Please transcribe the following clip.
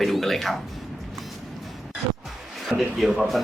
ไปดูกันเลยครับ จะเกี่ยวกับ